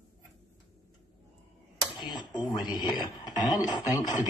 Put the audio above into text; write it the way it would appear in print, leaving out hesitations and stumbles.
Is already here, and it's thanks to